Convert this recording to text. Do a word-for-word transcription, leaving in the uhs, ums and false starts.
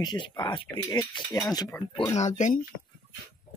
Missus Paas P H. Yan, support po natin.